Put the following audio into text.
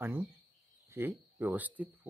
आणि हे व्यवस्थित.